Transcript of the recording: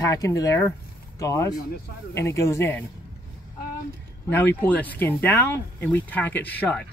Tack into there, gauze, and it goes in. Now we pull that skin down and we tack it shut.